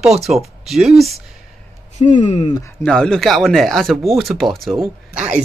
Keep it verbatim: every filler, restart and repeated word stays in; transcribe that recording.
Bottle of juice? Hmm, no, look at one there. That's a water bottle. That is